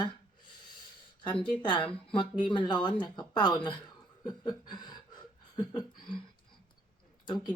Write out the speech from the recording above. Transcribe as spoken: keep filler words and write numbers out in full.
คำที่สามเมื่อกี้มันร้อนนะเขาเป่านะ ต้องกิน